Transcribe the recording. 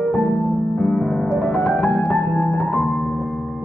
(no speech)